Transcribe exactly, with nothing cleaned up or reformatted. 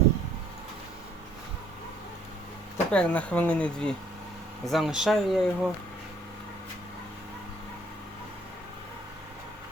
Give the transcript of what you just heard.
Тепер на хвилини дві залишаю я його.